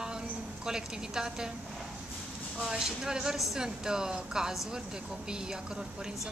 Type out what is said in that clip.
În colectivitate. Și, într-adevăr, sunt cazuri de copii a căror părinți sunt